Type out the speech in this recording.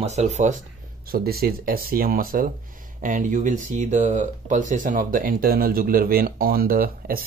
Muscle first. So this is SCM muscle, and you will see the pulsation of the internal jugular vein on the